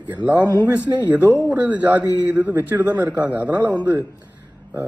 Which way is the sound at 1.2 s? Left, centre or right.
Left.